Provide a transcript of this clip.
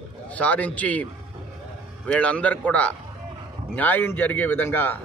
సాధించి వీళ్ళందరికీ కూడా న్యాయం జరిగే విధంగా.